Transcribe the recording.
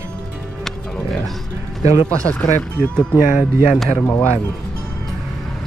Halo Ya. Jangan lupa subscribe YouTube-nya Dian Hermawan.